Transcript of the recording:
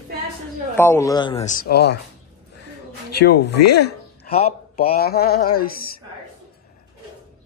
Paulanas, ó. Deixa eu ver. Rapaz.